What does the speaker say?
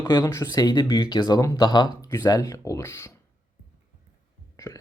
Koyalım, şu S'yi de büyük yazalım. Daha güzel olur. Şöyle.